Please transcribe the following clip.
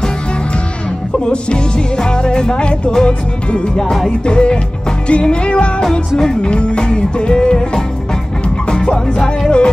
もう信じられないとつぶやいて、君はうつむいて犯罪の。